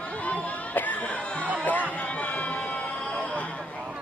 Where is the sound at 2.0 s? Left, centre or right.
Left.